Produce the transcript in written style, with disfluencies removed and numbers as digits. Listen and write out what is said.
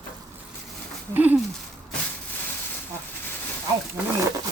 เอา ยังไม่หมด